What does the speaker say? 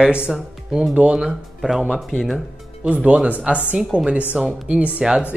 Um dona para uma pina. Os donas, assim como eles são iniciados,